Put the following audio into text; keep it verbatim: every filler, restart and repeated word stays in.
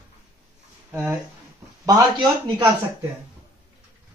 बाहर की ओर निकाल सकते हैं।